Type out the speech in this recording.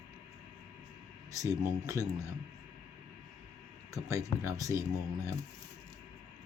4 โมงครึ่งนะครับ ก็ไปถึงราว4 โมงนะครับ